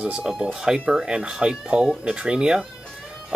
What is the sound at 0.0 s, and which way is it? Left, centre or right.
Speech, right.